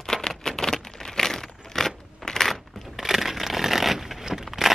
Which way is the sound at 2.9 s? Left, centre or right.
Centre.